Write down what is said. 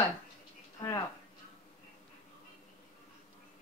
พอแล้ว